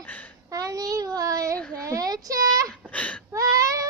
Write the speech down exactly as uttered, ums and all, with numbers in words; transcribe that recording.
Ani voice.